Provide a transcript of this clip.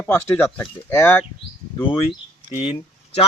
পাঁচটি জাত থাকবে, 1, 2, 3, 4।